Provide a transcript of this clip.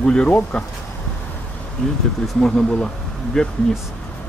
Регулировка. Видите, то есть можно было вверх-вниз.